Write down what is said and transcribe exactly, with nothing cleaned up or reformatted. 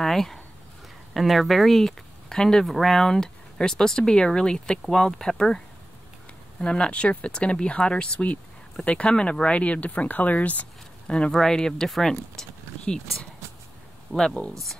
And they're very kind of round. They're supposed to be a really thick-walled pepper, and I'm not sure if it's gonna be hot or sweet, but they come in a variety of different colors and a variety of different heat levels.